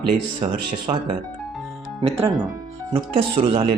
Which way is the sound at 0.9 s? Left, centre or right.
Right.